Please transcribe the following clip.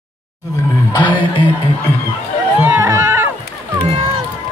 Fucking hell. Yeah.